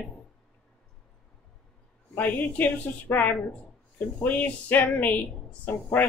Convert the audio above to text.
My YouTube subscribers could please send me some questions.